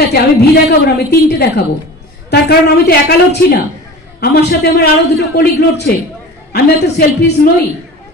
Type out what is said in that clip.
আছে, আমি ভি দেখাবো না, আমি তিনটে দেখাবো। তার কারণ আমি তো একা লড়ছি না, আমার সাথে আমার আরো দুটো কলিগ লড়ছে। আমি এত সেলফিশ নই।